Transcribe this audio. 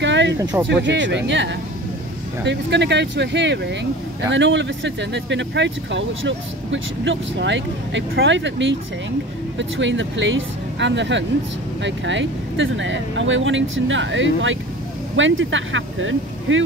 Go to a hearing, yeah. It was going to go to a hearing, and then all of a sudden there's been a protocol which looks like a private meeting between the police and the hunt, okay, doesn't it? And we're wanting to know, like, when did that happen? Who